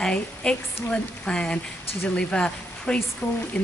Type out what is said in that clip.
A excellent plan to deliver preschool in.